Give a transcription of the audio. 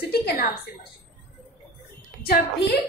के नाम से मशहूर। जब भी।